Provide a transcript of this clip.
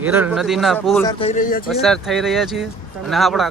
હિરણ નદીના પુલ પસાર થઈ રહ્યા છીએ. પસાર થઈ રહ્યા છીએ અને આપણા.